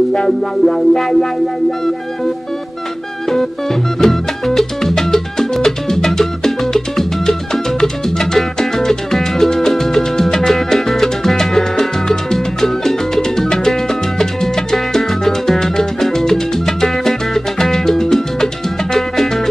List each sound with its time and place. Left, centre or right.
0.1 s music: left
0.7 s music: centre
4.0 s music: centre